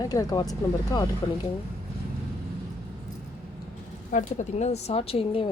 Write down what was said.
கீழே இருக்க வாட்ஸ்அப் நம்பருக்கு ஆர்டர் பண்ணிக்கோங்க. அடுத்து பார்த்திங்கன்னா ஷார்ட் செயின்லேயே.